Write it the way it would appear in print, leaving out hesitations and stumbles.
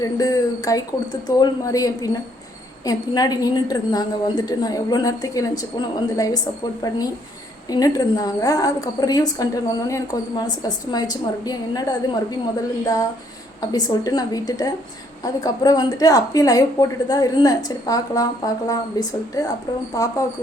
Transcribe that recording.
ரெண்டு கை கொடுத்து தோள் மாதிரி என் பின்னாடி நின்றுட்டு இருந்தாங்க. வந்துட்டு நான் எவ்வளோ நேரத்துக்கு எழுந்துச்சி போனோம் வந்து லைவ் சப்போர்ட் பண்ணி நின்றுட்டு இருந்தாங்க. அதுக்கப்புறம் ரீல்ஸ் கண்டென்ட் வந்தோடனே எனக்கு கொஞ்சம் மனசு கஷ்டமாயிடுச்சு. மறுபடியும் என்னடா அது மறுபடியும் முதல்ல இருந்தா அப்படி சொல்லிட்டு நான் விட்டுட்டேன். அதுக்கப்புறம் வந்துட்டு அப்பயும் லைவ் போட்டுட்டு தான் இருந்தேன். சரி பார்க்கலாம் பார்க்கலாம் அப்படி சொல்லிட்டு அப்புறம் பாப்பாவுக்கு.